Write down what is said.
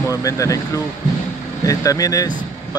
En venta en el club. También es